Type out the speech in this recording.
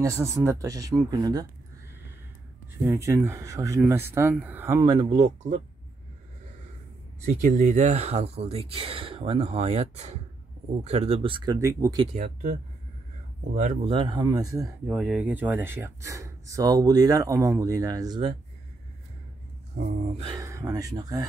Oynasini sindirib tashlash mumkin edi. Shuning uchun shoshilmasdan hammani blok qilib sekinlikda hal qildik va nihoyat u kirdi, biz kirdik, bu ketyapti. Ular, bular hammasi joy-joyiga joylashyapti. Sog' bo'linglar, omon bo'linglar azizlar. Hop, mana shunaqa.